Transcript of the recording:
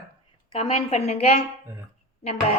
Comment பண்ணுங்கள். நம்ம.